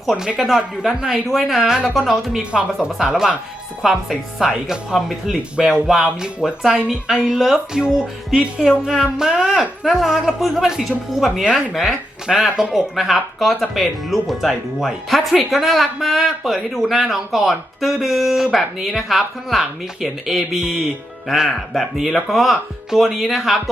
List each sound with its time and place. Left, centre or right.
0.0 s a woman's voice: centre
2.4 s a woman's voice: right; by 23.6 s centre